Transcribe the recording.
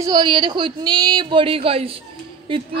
और ये देखो इतनी बड़ी गाइस, इतनी।